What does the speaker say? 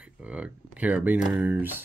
Carabiners.